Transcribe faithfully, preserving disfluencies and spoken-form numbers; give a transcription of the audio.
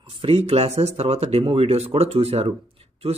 Free classes తర్వాత demo videos కూడా చూశారు. చూసి.